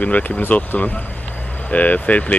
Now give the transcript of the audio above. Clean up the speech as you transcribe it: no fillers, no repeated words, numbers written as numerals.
Bugün rakibiniz ODTÜ'nün fair play.